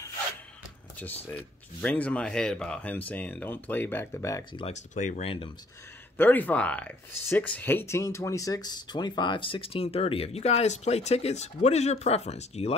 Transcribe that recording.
It rings in my head about him saying don't play back-to-backs. He likes to play randoms. 35, 6, 18, 26, 25, 16, 30. If you guys play tickets, what is your preference? Do you